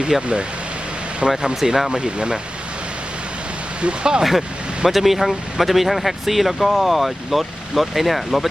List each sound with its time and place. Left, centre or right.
0.1 s speech: centre
1.4 s speech: centre
3.8 s speech: right
4.2 s speech: centre